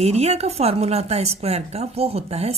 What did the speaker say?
Area का formula होता है स्क्वायर का, वो होता है।